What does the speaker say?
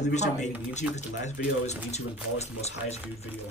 The reason I'm being mean to you because the last video I was mean to and Paul is the most highest viewed video.